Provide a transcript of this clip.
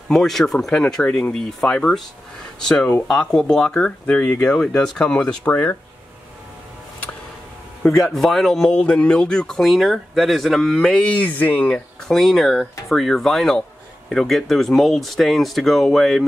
Moisture from penetrating the fibers. So AquaBlocker, there you go. It does come with a sprayer. We've got vinyl mold and mildew cleaner. That is an amazing cleaner for your vinyl. It'll get those mold stains to go away.